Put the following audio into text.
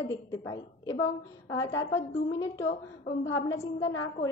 দেখতে পাই এবং তারপর 2 মিনিটও ভাবনা চিন্তা না করে।